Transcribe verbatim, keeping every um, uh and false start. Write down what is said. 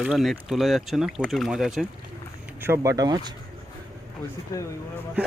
দাদা, নেট তোলা যাচ্ছে না, প্রচুর মাছ আছে, সব বাটা মাছ।